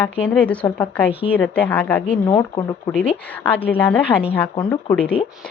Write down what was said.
ಯಾಕೆಂದರೆ ಇದು ಸ್ವಲ್ಪ ಕಹಿ ಇರುತ್ತೆ, ಹಾಗಾಗಿ ನೋಡಿಕೊಂಡು ಕುಡೀರಿ. ಆಗಲಿಲ್ಲ ಅಂದರೆ ಹನಿ ಹಾಕ್ಕೊಂಡು ಕುಡೀರಿ.